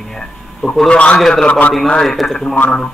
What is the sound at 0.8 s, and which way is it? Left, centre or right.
Speech, left.